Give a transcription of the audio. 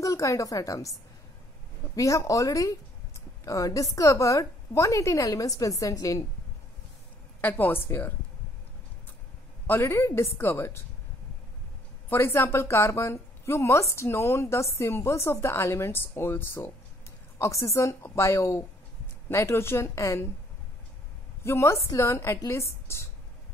Kind of atoms. We have already discovered 118 elements presently in atmosphere. Already discovered. For example, carbon. You must know the symbols of the elements also. Oxygen by O, nitrogen N. You must learn at least.